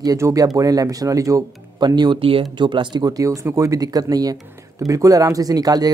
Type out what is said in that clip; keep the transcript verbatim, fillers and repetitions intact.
या जो भी आप बोलें लैमिनेशन वाली जो पन्नी होती है, जो प्लास्टिक होती है, उसमें कोई भी दिक्कत नहीं है। तो बिल्कुल आराम से इसे निकाल दिया।